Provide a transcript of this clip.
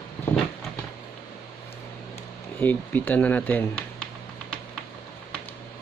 Higpitan na natin.